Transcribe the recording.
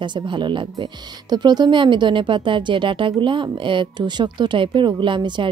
কাছে ভালো লাগবে। তো প্রথমে আমি ধনেপাতার যে ডাটাগুলা একটু শক্ত টাইপের ওগুলো আমি